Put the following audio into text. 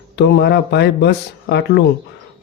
તો મારા ભાઈ, બસ આટલું.